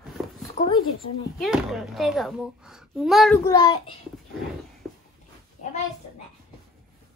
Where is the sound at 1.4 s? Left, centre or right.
Centre.